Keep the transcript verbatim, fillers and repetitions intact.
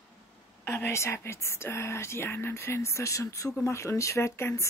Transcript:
Aber ich habe jetzt äh, die anderen Fenster schon zugemacht und ich werde ganz